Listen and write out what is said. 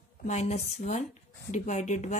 minus 1 divided by.